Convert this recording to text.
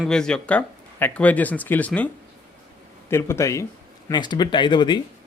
యొక్క అక్వైర్ చేసిన స్కిల్స్ని తెలుపుతాయి. నెక్స్ట్ బిట్ ఐదవది.